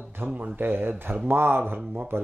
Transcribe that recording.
యుద్ధం అంటే ధర్మాధర్మ.